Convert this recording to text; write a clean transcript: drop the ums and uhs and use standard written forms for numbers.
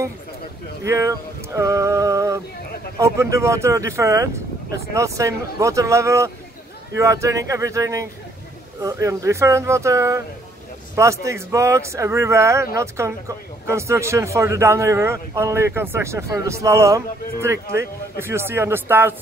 Here, open the water different. It's not same water level. You are training every training in different water. Plastics box everywhere, not construction for the downriver, only construction for the slalom, strictly. If you see on the start.